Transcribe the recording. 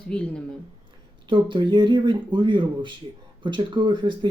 Вільними. Тобто є рівень увірувавші, початкові.